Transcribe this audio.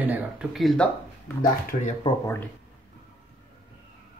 Vinegar to kill the bacteria properly.